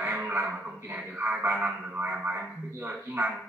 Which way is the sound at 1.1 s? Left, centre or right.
Right.